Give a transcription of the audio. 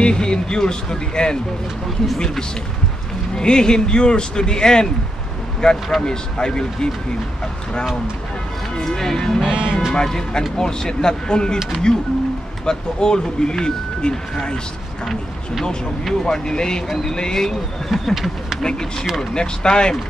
He endures to the end will be saved. He endures to the end, God promised, "I will give him a crown." Amen. Imagine, and Paul said, not only to you, but to all who believe in Christ coming. So those of you who are delaying and delaying, make it sure. Next time,